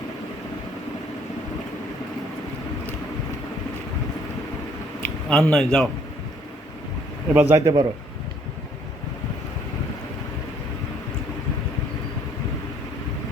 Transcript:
আর নাই, যাও এবার যাইতে পারো।